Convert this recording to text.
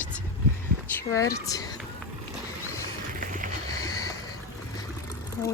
Чверть.